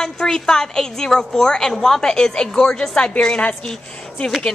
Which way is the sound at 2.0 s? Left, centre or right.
Centre.